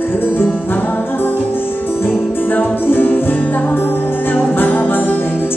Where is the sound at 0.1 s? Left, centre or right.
Left.